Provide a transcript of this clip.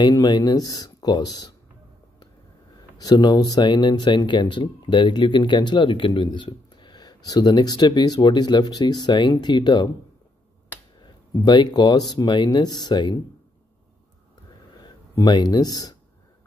Minus cos. So now sine and sine cancel. Directly you can cancel or you can do in this way. So the next step is what is left, see, sine theta by cos minus sine minus